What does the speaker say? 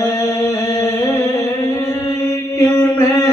कि मैं।